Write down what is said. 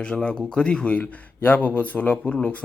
योजना लागू कधी होईल याबाबत सोलापूर लोकसभा.